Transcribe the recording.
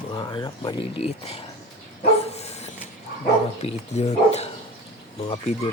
Mga anak maliliit. Mga feeder. Mga feeder.